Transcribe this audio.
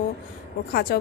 ওর খাঁচাও।